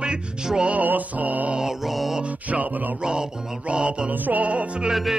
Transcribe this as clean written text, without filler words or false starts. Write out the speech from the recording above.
Shra, sa, ra, shabba, ra, ba, ra, ba, sra,